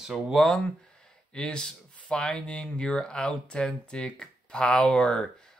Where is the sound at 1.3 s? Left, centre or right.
Left.